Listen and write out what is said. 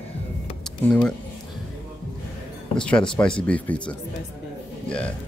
You know what? Let's try the spicy beef pizza. Spicy beef. Yeah.